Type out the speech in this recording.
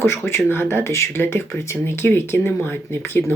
Також хочу нагадати, що для тих працівників, які не мають необхідного